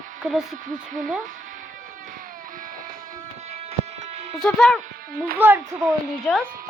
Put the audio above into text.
Klasik ritmini. Bu sefer buzlu haritada oynayacağız.